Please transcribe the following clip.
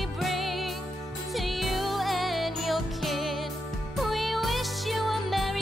Bring to you and your kin. We wish you a Merry